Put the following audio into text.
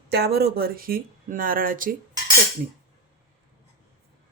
त्याबरोबर ही नारळाची चटणी.